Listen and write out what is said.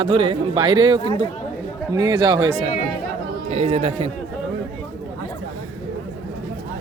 ধরে বাইরেও কিন্তু নিয়ে যাওয়া হয়েছে আর কি। এই যে দেখেন।